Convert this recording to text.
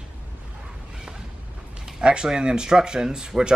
Actually, in the instructions, which